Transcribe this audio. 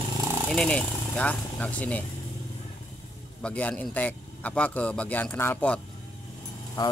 Ini nih ya, nah ke sini. Bagian intake apa ke bagian knalpot. Kalau